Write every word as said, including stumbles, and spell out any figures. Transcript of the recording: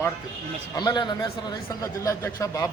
ಮಾಡ್ತೀವಿ. ಆಮೇಲೆ ನನ್ನ ಹೆಸರು ರೈತ ಸಂಘ ಜಿಲ್ಲಾಧ್ಯಕ್ಷ ಬಾಬು.